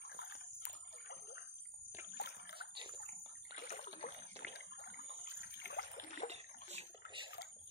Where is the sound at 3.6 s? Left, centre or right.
Left.